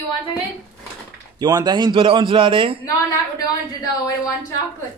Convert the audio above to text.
You want a hint? You want a hint with the $100 there? No, not with the $100, with one chocolate.